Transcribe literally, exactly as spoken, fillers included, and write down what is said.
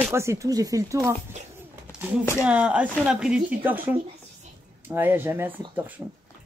Je crois que c'est tout, j'ai fait le tour. Hein. Je vous ferai un... Ah si, on a pris des petits torchons. Ouais, il n'y a jamais assez de torchons.